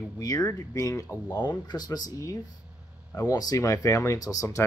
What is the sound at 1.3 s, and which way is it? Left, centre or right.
Speech, left.